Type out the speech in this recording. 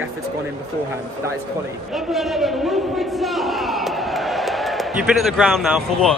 Effort's gone in beforehand. That is quality. Number 11, Wilfried Zaha. You've been at the ground now for what,